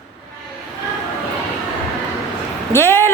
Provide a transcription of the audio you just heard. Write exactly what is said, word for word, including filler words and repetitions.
ஏழு.